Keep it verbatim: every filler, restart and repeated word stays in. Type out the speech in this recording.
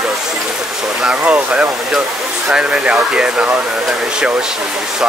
酒吃，是不错。然后反正我们就在那边聊天，然后呢在那边休息刷。